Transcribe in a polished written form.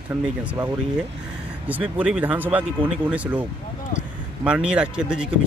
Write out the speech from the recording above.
में एक जनसभा हो रही है, जिसमें पूरे विधानसभा के कोने कोने से लोग माननीय राष्ट्रीय अध्यक्ष जी के।